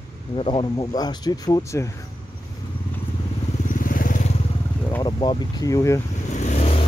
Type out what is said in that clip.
We got all the mobile street foods here. We got all the barbecue here.